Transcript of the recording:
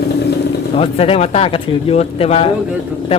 อ๋อแสดงว่าตาก็ถืออยู่แต่ว่า แต่